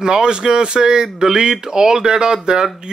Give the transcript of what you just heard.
Now it's going to say delete all data that